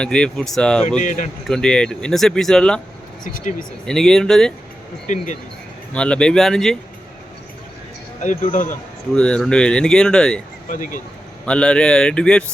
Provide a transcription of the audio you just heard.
Grape fruits? 28. ఎన్ని వస్తాయి పీసులల్లో? 60 pieces. ఎన్ని కేజీలు ఉంటుంది? 15 కేజీ. మళ్ళీ బేబీ ఆరెంజ్? అది 2000. 2000. ఎన్ని కేజీలు ఉంటుంది? 10 కేజీ. మళ్ళీ రెడ్ గ్రేప్స్?